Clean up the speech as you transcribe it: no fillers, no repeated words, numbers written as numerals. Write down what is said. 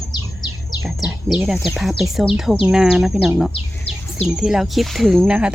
ก็จะเดี๋ยวเราจะพาไปส้มทงนานะพี่น้องเนาะ สิ่งที่เราคิดถึงนะคะ